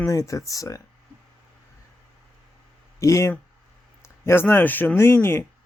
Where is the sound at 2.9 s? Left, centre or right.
Left.